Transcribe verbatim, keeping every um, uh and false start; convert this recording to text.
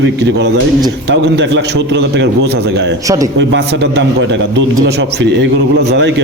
বিক্রি করা যায়, তাও কিন্তু এক লাখ সত্তর হাজার টাকার গোছ আছে গায়ে। সঠিক। ওই বাচ্চাটার দাম কয় টাকা? দুধগুলো সব ফ্রি। এই গরুগুলো যারাই।